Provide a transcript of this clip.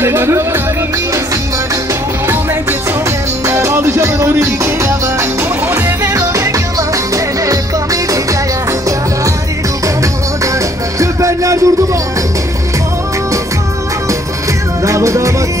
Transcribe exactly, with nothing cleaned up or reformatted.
Alacağım ben orayı. Köpenler durdu mu? Bravo damat.